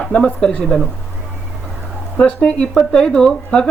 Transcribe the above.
ನಮಸ್ಕರಿಸಿದನು. ಪ್ರಶ್ನೆ 25. ಭಗತ್.